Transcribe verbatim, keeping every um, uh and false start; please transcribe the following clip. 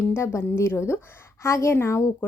ಬಂದಿರೋದು. ಹಾಗೆ ನಾವು ಕೂಡ.